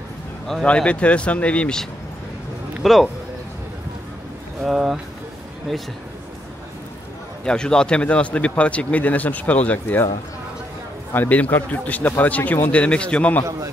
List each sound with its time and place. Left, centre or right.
0.7 s speech: centre
2.8 s speech: centre
4.6 s speech: centre
7.4 s speech: centre
11.1 s speech: left